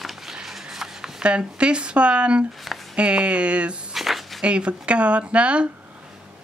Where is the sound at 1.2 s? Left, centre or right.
Right.